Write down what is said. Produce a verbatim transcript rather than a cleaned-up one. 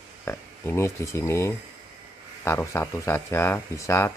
Nah, ini di sini taruh satu saja bisa.